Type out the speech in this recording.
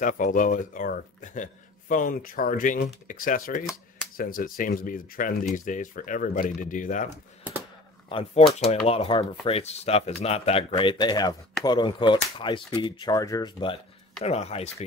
Stuff, although, or phone charging accessories, since it seems to be the trend these days for everybody to do that. Unfortunately, a lot of Harbor Freight's stuff is not that great. They have quote-unquote high-speed chargers, but they're not high-speed.